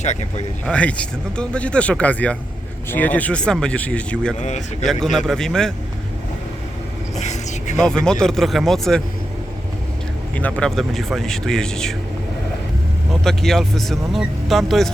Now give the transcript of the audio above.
Siakiem pojedzie. A idź, no to będzie też okazja. Przyjedziesz, już sam będziesz jeździł, jak go kiedy. Naprawimy. Nowy motor, trochę mocy i naprawdę będzie fajnie się tu jeździć. No taki Alfy, synu, no tam to jest.